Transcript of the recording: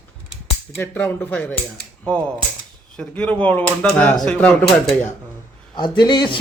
പിന്നെ 8 round fire ചെയ്യാം. ഓ, ശരിക്കും റിവോൾവറിന്റെ അതേ 8 റൗണ്ട് ഫയർ ചെയ്യാം. അതിൽ ഈ